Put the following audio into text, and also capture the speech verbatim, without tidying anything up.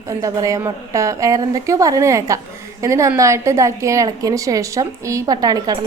എന്താ പറയുക, മുട്ട, വേറെ എന്തൊക്കെയോ പറയണ കേൾക്കാം. എന്നിട്ട് നന്നായിട്ട് ഇതാക്കി ഇളക്കിയതിന് ശേഷം ഈ പട്ടാണിക്കടല.